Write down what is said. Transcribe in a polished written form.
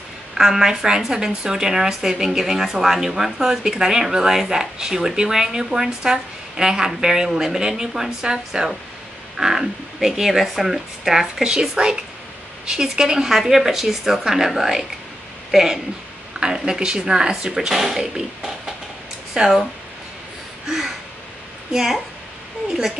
My friends have been so generous. They've been giving us a lot of newborn clothes because I didn't realize that she would be wearing newborn stuff, and I had very limited newborn stuff, so they gave us some stuff because she's getting heavier, but she's still kind of like thin. Like she's not a super chubby baby. So, yeah, what are you looking